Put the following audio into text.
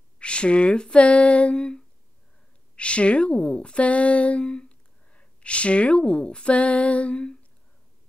10分，15分，15分。